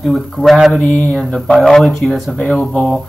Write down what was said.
Do with gravity and the biology that's available.